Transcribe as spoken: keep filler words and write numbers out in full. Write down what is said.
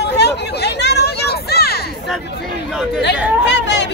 Help you. They not on your side. She's seventeen, y'all did that. They Here, baby.